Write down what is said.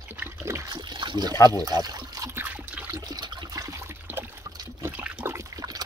이거 다 부어, 다 부어.